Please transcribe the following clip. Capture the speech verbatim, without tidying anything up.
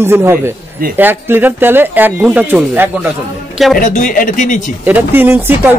Engine হবে, এক litre তেলে এক ঘন্টা চলবে, এক ঘন্টা চলবে। এটা দুই, এটা তিন ইঞ্চি, এটা তিন ইঞ্চি। কয়?